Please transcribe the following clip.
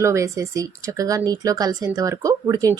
వేసేసి చక్కగా నీటిలో కలిసేంత వరకు ఉడికించు.